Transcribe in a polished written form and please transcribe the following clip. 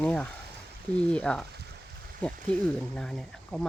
เนี่ยที่ เนี่ยที่อื่นนะเนี่ยก็มา